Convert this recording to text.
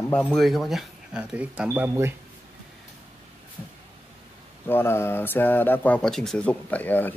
830 các bác nhé, ATX 830. Do là xe đã qua quá trình sử dụng tại.